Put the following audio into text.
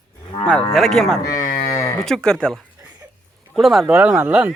मार ह्याला, घे मार, बुचूक कर त्याला. कुठं मार? डोळ्याला मारला ना.